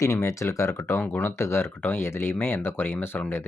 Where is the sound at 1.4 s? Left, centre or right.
Left.